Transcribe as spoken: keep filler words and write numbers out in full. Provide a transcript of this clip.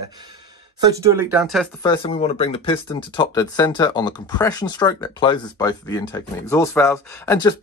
So to do a leakdown test, the first thing we want to bring the piston to top dead center on the compression stroke that closes both of the intake and the exhaust valves, and just